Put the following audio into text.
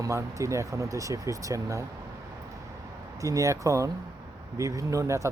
রহমান তিনি এখনও দেশে ফিরছেন না। তিনি এখন বিভিন্ন নেতা।